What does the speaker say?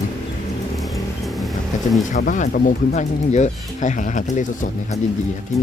นะครับก็จะมีชาวบ้านประมงพื้นบ้านค่อนข้างเยอะใครหาอาหารทะเลสดๆนะครับยินดีครับที่